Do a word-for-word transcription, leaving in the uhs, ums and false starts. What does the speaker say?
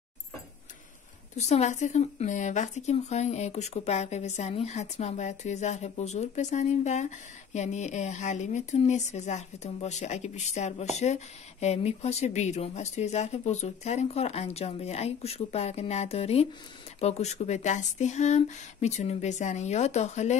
دوستان وقتی که وقتی که می‌خواین گوشتکوب برقی بزنین حتما باید توی ظرف بزرگ بزنین و یعنی حلیمتون نصف ظرفتون باشه، اگه بیشتر باشه میپاشه بیرون. پس توی ظرف بزرگتر این کار انجام بدین. اگه گوشتکوب برقی ندارین با گوشتکوب دستی هم می‌تونین بزنین یا داخل.